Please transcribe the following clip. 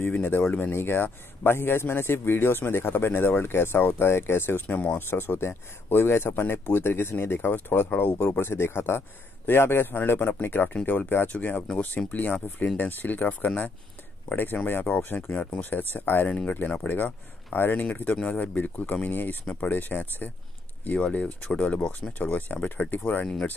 भी nether world में नहीं गया। बाकी गाइस मैंने सिर्फ वीडियोस में देखा था भाई नेदर वर्ल्ड कैसा होता है, कैसे उसमें मॉन्स्टर्स होते हैं, वो भी गाइस अपन ने पूरी तरीके से नहीं देखा, बस थोड़ा थोड़ा ऊपर ऊपर से देखा था। तो यहाँ पे गाइस फाइनली अपन अपनी क्राफ्टिंग टेबल पे आ चुके हैं। अपने को सिंपली यहाँ पे flint and steel craft करना है। बट एक सेकंड भाई, यहाँ पे ऑप्शन क्यों नहीं, अपने को शायद से आयरन इंगट लेना पड़ेगा। आयरन इंगट की तो अपने पास भाई बिल्कुल कमी नहीं है, इसमें पड़े शायद से ये वाले छोटे वाले बॉक्स में। चलो गाइस यहाँ पे 34 आयरन इंगट्स।